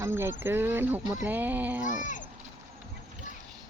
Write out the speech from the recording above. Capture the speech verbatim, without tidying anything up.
ทำใหญ่เกินหกหมดแล้ว